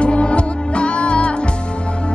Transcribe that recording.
Hulluttaa.